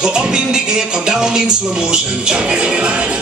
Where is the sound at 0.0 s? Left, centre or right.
Centre.